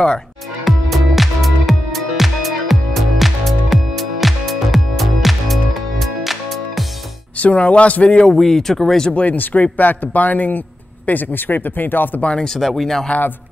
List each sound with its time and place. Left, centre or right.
0.7 s music: centre
7.3 s a man's voice: left
8.3 s speech: centre
9.1 s a man's voice: left
12.2 s speech: left
12.5 s speech: centre